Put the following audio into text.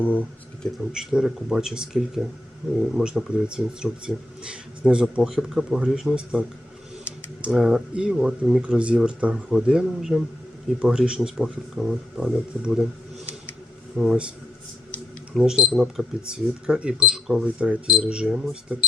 Скільки там, 4 куба чи скільки, ну, можна подивитися інструкцію. Знизу похибка, погрішність, так. І от в мікрозівертах в годину вже. І погрішність, похибка падати буде. Ось. Нижня кнопка підсвітка і пошуковий третій режим. Ось такий.